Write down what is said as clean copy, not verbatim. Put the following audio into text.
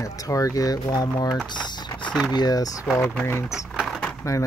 At Target, Walmart, CVS, Walgreens, 99.